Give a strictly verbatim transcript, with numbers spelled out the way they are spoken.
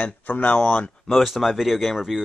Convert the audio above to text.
And from now on, most of my video game reviews.